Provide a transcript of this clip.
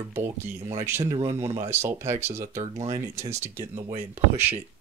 Bulky, and when I tend to run one of my assault packs as a third line, it tends to get in the way and push it.